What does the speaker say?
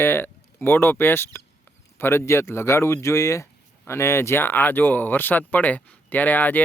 બોર્ડો paste ફરજિયાત લગાડવું જ જોઈએ. અને જ્યાં આ જો વરસાદ પડે ત્યારે આ જે